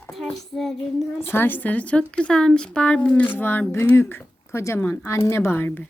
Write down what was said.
Taşlarına. Saçları çok güzelmiş. Barbie'miz var. Büyük. Kocaman anne Barbie.